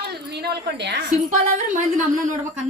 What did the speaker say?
ನೀನ ಹೊಲ್ಕೊಂಡ್ಯಾ? ಸಿಂಪಲ್ ಆದ್ರೆ ಮಂದಿ ನಮ್ಮನ್ನ ನೋಡ್ಬೇಕ.